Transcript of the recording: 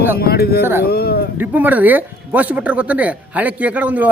ಮಾಡಿದ್ರು. ಡಿಪ್ಪು ಮಾಡಿದ್ರಿ, ಬಸ್ ಬಿಟ್ರೆ ಗೊತ್ತೇನ್ರಿ, ಹಳೆ ಕೇಕಡೆ ಒಂದು.